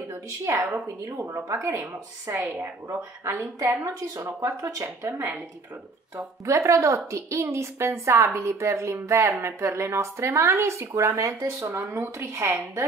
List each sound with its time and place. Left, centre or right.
0.1 s a woman's voice: right
4.8 s a woman's voice: right